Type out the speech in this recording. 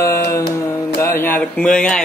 Đã ở nhà được 10 ngày.